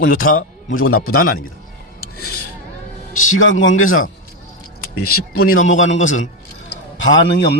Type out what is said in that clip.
좋다, 무조건 나쁘다는 아닙니다. 시간 관계상 10분이 넘어가는 것은 반응이 없는.